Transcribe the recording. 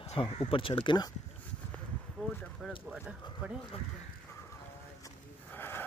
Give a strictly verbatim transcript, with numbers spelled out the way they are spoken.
हाँ ऊपर चढ़ के ना।